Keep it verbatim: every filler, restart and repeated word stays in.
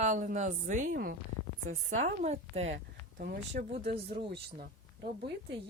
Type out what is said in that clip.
Але на зиму це саме те, тому що буде зручно робити.